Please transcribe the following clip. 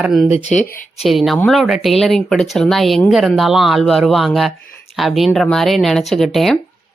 இருந்துச்சு. சரி, நம்மளோட டெய்லரிங் பிடிச்சிருந்தா எங்கே இருந்தாலும் ஆள் வருவாங்க அப்படின்ற மாதிரி நினச்சிக்கிட்டேன்.